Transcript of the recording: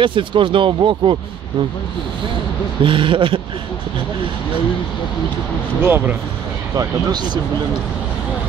10 з кожного боку. Добре. Так, а де ж ці, блін?